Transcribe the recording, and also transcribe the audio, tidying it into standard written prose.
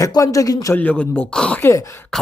객관적인 전력은 뭐 크게